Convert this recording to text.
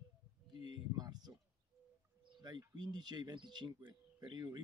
di marzo, dai 15 ai 25, periodo.